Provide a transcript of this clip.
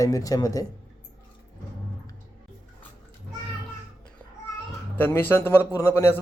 मिरच्यामध्ये. तर मिश्रण तुम्हाला पूर्णपणे असं.